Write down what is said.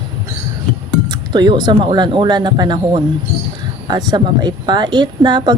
Tuyo sa maulan-ulan na panahon. At sa mapait-pait na pag